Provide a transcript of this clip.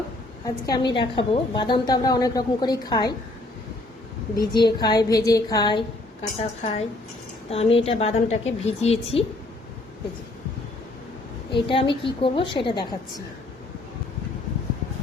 আজকে আমি দেখাবো বাদাম তো আমরা অনেক রকম করেই খাই, ভিজিয়ে খাই, ভেজে খাই, কাঁচা খাই। তো আমি এটা বাদামটাকে ভিজিয়েছি, এটা আমি কি করব সেটা দেখাচ্ছি।